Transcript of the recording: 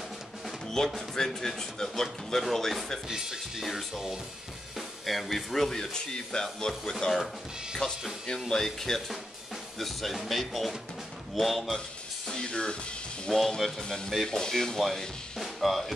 looked vintage, that looked literally 50, 60 years old. And we've really achieved that look with our custom inlay kit. This is a maple, walnut, cedar, walnut, and then maple inlay.